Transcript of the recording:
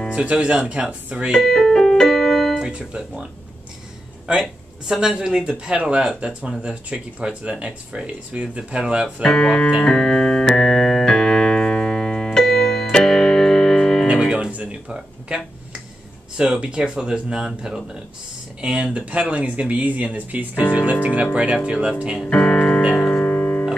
So it's always on the count 3, 3 triplet 1. All right. Sometimes we leave the pedal out. That's one of the tricky parts of that next phrase. We leave the pedal out for that walk down. And then we go into the new part, okay? So be careful of those non-pedal notes. And the pedaling is going to be easy in this piece because you're lifting it up right after your left hand. Up and down, up.